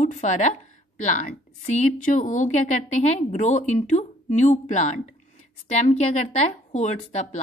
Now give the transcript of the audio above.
For a plant. Seed जो वो क्या करते हैं? Grow into new plant. Stem क्या करता है? Holds the plant.